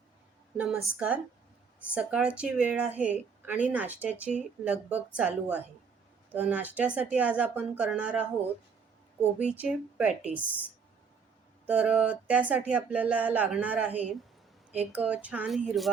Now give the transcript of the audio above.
नमस्कार. सकाळची वेळ आहे आणि नाश्त्याची लगबग चालू आहे. तर नाश्त्यासाठी आज आपण करणार आहोत कोबीचे पॅटीस. तर त्यासाठी आपल्याला लागणार आहे एक छान हिरवा.